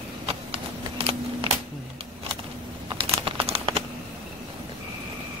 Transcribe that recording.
With.